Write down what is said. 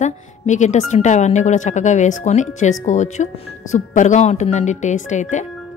మీకు ఇంట్రెస్ట్ ఉంటే అవన్నీ కూడా చక్కగా వేసుకొని చేసుకోవచ్చు. సూపర్గా ఉంటుందండి టేస్ట్ అయితే.